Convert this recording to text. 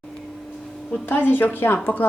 У тазічок я поклала.